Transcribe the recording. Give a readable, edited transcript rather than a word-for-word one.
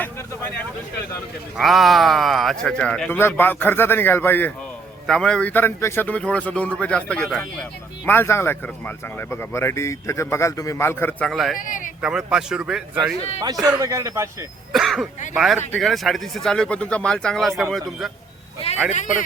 टँकरचं पाणी आम्ही दुष्काळी तालुक्यात. हा, अच्छा. तुमचा खर्च तर निघायला पाहिजे, त्यामुळे इतरांपेक्षा तुम्ही थोडंसं 2 रुपये जास्त घेताय. माल चांगला आहे, खरंच माल चांगला आहे. बघा व्हरायटी त्याच्यात बघाल तुम्ही, माल खरंच चांगला आहे, त्यामुळे 500 रुपये जाळी. 500 रुपये कॅरेट, 500. बाहेर ठिकाणी 350 चालू आहे, पण तुमचा माल चांगला असल्यामुळे तुमचा आणि परत.